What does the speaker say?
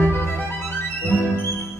(no speech)